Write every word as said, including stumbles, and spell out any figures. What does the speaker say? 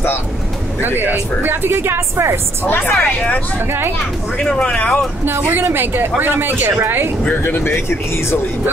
Stop. Okay. Gas first. We have to get gas first. That's all right. Okay? We're gonna run out. No, we're gonna make it. We're gonna make it, right? We're gonna make it easily.